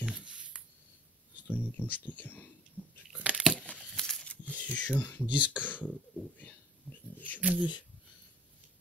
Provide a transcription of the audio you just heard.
С тоненьким штекером. Вот так. Есть еще диск. Ой, не знаю, зачем здесь.